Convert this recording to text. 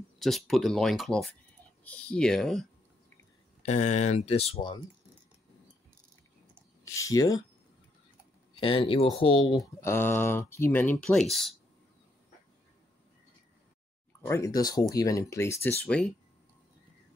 Just put the loincloth here and this one here, and it will hold He-Man in place. Alright, it does hold He-Man in place this way.